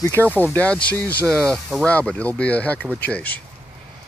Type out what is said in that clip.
Be careful if Dad sees a rabbit. It'll be a heck of a chase.